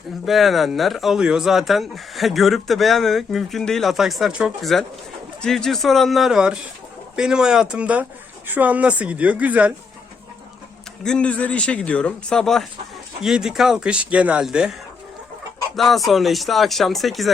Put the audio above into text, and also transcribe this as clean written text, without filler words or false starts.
Beğenenler alıyor. Zaten görüp de beğenmemek mümkün değil. Atakslar çok güzel. Civciv soranlar var. Benim hayatımda şu an nasıl gidiyor? Güzel. Gündüzleri işe gidiyorum. Sabah 7 kalkış genelde. Daha sonra işte akşam 8'e